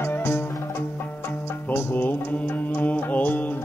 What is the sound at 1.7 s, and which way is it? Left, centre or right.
Music, left.